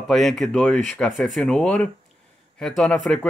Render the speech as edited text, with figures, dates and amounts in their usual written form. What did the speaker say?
Papa Yankee 2, Café Fino Ouro. Retorna a frequência.